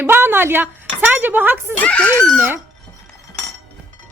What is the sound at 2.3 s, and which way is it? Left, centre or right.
Speech, right.